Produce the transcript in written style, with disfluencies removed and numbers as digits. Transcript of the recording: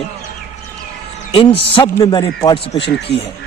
इन सब में मैंने पार्टिसिपेशन की है।